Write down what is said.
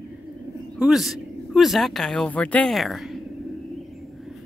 Who's that guy over there?